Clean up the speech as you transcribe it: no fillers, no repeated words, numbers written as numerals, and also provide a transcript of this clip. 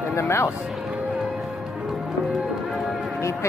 And the mouse.